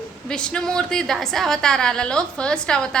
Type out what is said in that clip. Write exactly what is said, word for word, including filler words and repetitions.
Vishnumurthy దశావతారాలలో first అవతారం.